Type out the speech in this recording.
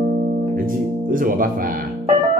Nti wo sɛ wɔba faa.